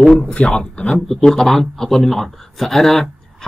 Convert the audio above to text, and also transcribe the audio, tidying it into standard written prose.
طول وفي عرض، تمام؟ الطول طبعا أطول من العرض، فأنا.